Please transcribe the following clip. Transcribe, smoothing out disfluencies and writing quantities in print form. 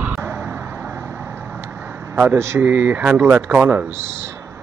How does she handle at corners?